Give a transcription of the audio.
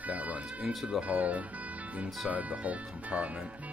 That runs into the hull, inside the hull compartment.